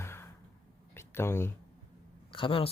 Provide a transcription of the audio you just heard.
핏덩이. 카메라.